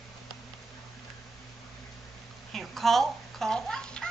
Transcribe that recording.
Here, call, call.